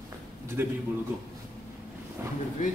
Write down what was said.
Dide bimbo logo.